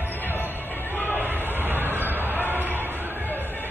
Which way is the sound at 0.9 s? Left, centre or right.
Left.